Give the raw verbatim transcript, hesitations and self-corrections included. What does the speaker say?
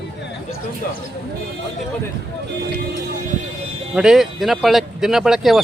ನೋಡಿ, ದಿನಪಳ ದಿನಬಳಕೆ.